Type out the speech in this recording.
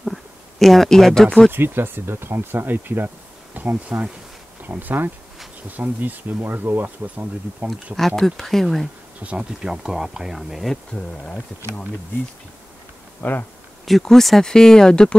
Et il y a deux poteaux. Suite, là, c'est de 35, et puis là, 35, 35, 70. Mais bon, là, je dois avoir 60, j'ai dû prendre sur 30. À peu près, ouais. 60, et puis encore après 1 mètre, voilà, c'est 1 mètre 10, puis voilà. Du coup, ça fait deux.